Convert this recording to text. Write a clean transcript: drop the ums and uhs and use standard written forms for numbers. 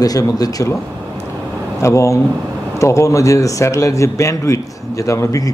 দেশের মধ্যে ছিল। এবং তখন ওই যে স্যাটেলাইট যে ব্যান্ডউইথ যেটা আমরা বিক্রি